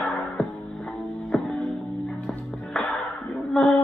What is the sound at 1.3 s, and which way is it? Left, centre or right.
Music, centre.